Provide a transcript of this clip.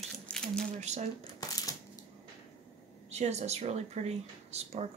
Another soap. She has this really pretty sparkle.